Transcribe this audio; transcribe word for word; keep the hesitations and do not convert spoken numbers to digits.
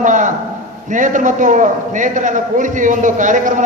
ಸ್ನೇಹಿತರು ಮತ್ತು ಸ್ನೇಹಿತರೆಲ್ಲ ಕೂಡಿಸಿ ಒಂದು ಕಾರ್ಯಕ್ರಮ.